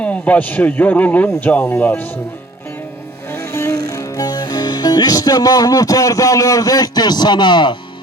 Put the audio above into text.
Başı yorulunca anlarsın. İşte Mahmut Erdal örnektir sana.